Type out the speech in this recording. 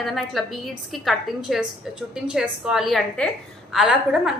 ఏదైనా ఇట్లా బీడ్స్కి కటింగ్ చుట్టింగ్ చేసుకోవాలి అంటే అలా కూడా మనం.